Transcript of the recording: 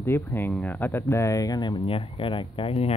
Tiếp hàng SSD các anh em mình nha. Cái này cái thứ hai.